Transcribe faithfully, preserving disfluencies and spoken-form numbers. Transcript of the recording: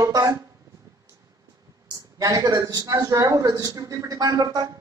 होता है, यानी कि रेजिस्टेंस जो है वो रेजिस्टिविटी पे डिपेंड करता है।